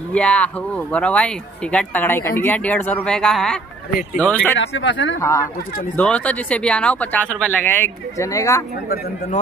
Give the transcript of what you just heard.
Yahoo गौरव भाई ticket तगड़ा ही cut गया, 150 रुपए का है। दोस्तों आपके पास है ना? हाँ दोस्तों जिसे भी आना हो 50 रुपए लगे एक जने का।